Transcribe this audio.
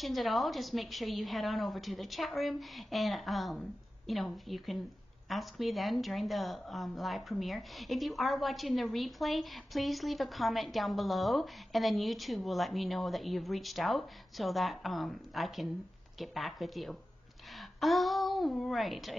At all, just make sure you head on over to the chat room and you know, you can ask me then during the live premiere. If you are watching the replay, please leave a comment down below, and then YouTube will let me know that you've reached out so that I can get back with you. All right.